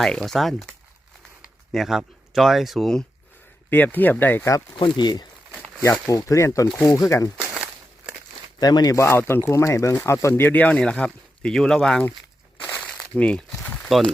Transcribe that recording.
ว่าซั่น เนี่ยครับ จอยสูง เปรียบเทียบได้กับคนที่อยากปลูกทุเรียนต้นคูคือกัน แต่มื้อนี้บ่เอาต้นคูมาให้เบิ่งเอาต้นเดียวๆนี่แหละครับ ที่อยู่ระหว่าง นี่ต้น